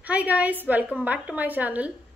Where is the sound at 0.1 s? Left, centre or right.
Centre.